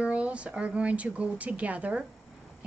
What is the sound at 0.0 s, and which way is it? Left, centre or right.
A woman's voice, centre.